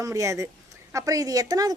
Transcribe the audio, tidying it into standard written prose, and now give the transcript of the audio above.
முடியாது. அப்புறம் இது எத்தனாவது?